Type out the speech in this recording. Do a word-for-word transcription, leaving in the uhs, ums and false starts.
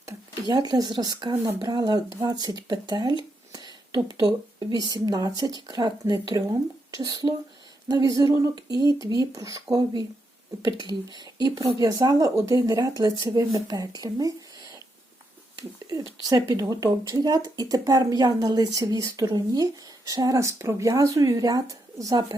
Так, я для зразка набрала двадцять петель, тобто вісімнадцять кратне трьом число на візерунок і дві пружкові петлі. І пров'язала один ряд лицевими петлями. Це підготовчий ряд. І тепер я на лицевій стороні ще раз пров'язую ряд за